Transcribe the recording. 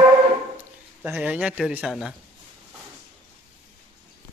Cahayanya dari sana.